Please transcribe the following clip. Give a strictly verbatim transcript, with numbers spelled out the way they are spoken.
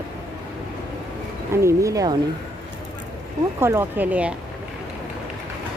อันนี้มีแล้วนี่ โอ้คอรอแคแล